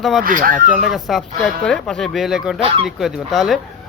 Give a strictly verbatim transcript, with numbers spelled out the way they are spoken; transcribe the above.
মতামত দিবেন আর চ্যানেলটাকে সাবস্ক্রাইব করে পাশে বেল আইকনটা ক্লিক করে দিবেন, তাহলে।